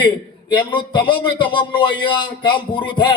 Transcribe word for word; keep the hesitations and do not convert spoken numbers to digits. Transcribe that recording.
એમનું તમામે તમામનું અહીંયા કામ પૂરું થાય.